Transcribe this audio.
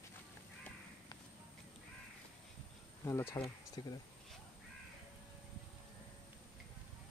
হ্যাঁ, ছাড়া আস্তে করে।